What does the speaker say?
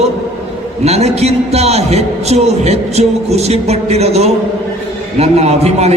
ನನಗಿಂತ ಹೆಚ್ಚು ಹೆಚ್ಚು ಖುಷಿ ಪಟ್ಟಿರೋದು ನನ್ನ ಅಭಿಮಾನಿ.